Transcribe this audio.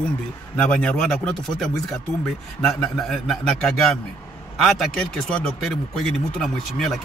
Na Banyarwanda, hakuna tofauti ya Moise Katumbi na Kagame. Hata quel que soit Dr. Mukwege ni mtu na mheshimiwa, lakini.